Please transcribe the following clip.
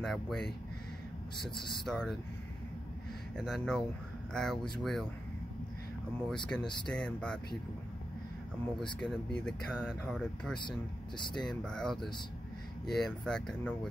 That way since it started. And I know I always will. I'm always gonna stand by people. I'm always gonna be the kind-hearted person to stand by others. Yeah, in fact, I know it.